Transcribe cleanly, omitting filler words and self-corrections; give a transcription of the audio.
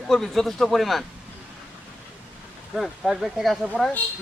করবি যথেষ্ট পরিমাণ। হ্যাঁ, ফ্ল্যাশব্যাক থেকে আসার পরে।